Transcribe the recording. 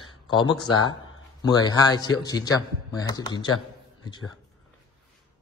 Có mức giá 12 triệu 900, 12 triệu 900, được chưa?